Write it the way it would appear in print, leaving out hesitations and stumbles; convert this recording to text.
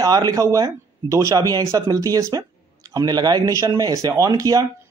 Are लिखा हुआ है, दो चाबियां एक साथ मिलती है इसमें। हमने लगाया इग्निशन में, इसे ऑन किया।